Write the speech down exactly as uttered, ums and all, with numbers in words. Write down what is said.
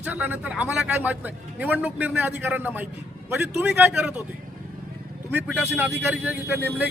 विचारल्यानंतर आम्हाला काय माहित नाही, निवडणूक निर्णय अधिकाऱ्यांना माहिती. म्हणजे तुम्ही काय करत होते? तुम्ही पीठासीन अधिकारी जे इथे नेमले.